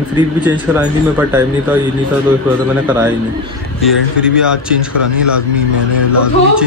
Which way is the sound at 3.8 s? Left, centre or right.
Centre.